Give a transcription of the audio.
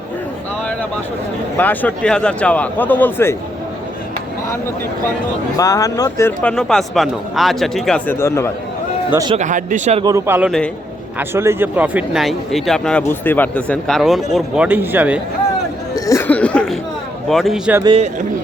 62,000 চাওয়া। কত বলছে? 52, 53, 55। আচ্ছা ঠিক আছে, ধন্যবাদ। দর্শক, হাড্ডিসার গরু পালনে আসলেই যে প্রফিট নাই এইটা আপনারা বুঝতেই পারতেছেন, কারণ ওর বডি হিসাবে।